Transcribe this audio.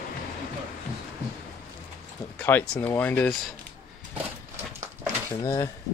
Got the kites and the winders up in there.